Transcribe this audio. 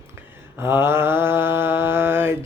આ.